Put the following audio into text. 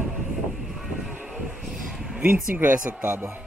R$ 25 essa tábua.